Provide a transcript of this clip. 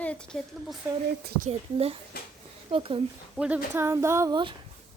Etiketli, bu sarı etiketli. Bakın burada bir tane daha var.